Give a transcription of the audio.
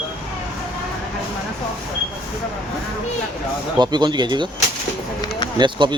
Coffee कोणची घ्यायची का? Next coffee.